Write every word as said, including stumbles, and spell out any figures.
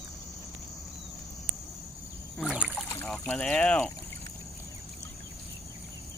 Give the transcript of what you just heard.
อืมออกมาแล้ว